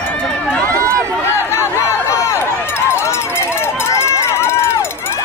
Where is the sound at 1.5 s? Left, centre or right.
Left.